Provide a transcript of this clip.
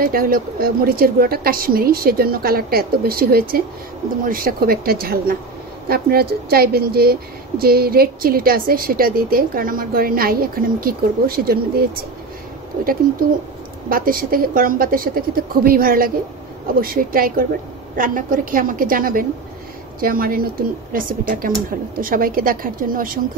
এটা হলো মরিচের গুঁড়োটা কাশ্মীরি, সেজন্য কালারটা এত বেশি হয়েছে, কিন্তু মরিচটা খুব একটা ঝাল না। তা আপনারা চাইবেন যে রেড চিলিটা আছে সেটা দিতে, কারণ আমার ঘরে নাই, এখন আমি কি করব সেজন্য দিয়েছি। তো এটা কিন্তু ভাতের সাথে, গরম ভাতের সাথে খেতে খুবই ভালো লাগে। অবশ্যই ট্রাই করবেন, রান্না করে খেয়ে আমাকে জানাবেন যে আমার এই নতুন রেসিপিটা কেমন হলো। তো সবাইকে দেখার জন্য অসংখ্য।